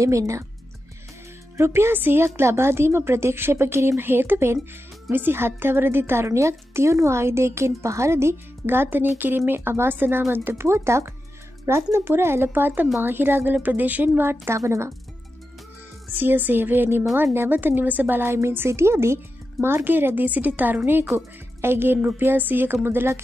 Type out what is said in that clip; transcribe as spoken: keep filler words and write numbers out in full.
මෙන්න. රුපියල් සීයක් ලබා දීම ප්‍රතික්ෂේප කිරීම හේතුවෙන් විසිහත් හැවිරිදි තරුණියක් තියුණු ආයුධයකින් පහර දී ඝාතනය කිරීමේ අවාසනාවන්ත පුවතක් රත්නපුර ඇලපාත මාහිරාගල ප්‍රදේශයෙන් වාර්තා වනවා. සිය සේවය නිමවා නැවත නිවස බලා යමින් සිටියදී මාර්ගයේ රැඳී සිටි තරුණයෙකු ඇයගෙන් රුපියල් සීයක මුදලක්.